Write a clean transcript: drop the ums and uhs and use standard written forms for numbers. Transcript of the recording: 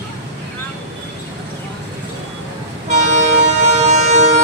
(no speech)